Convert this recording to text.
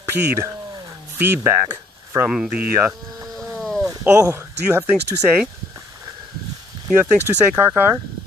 Feedback from the, oh, do you have things to say? You have things to say, Karkar?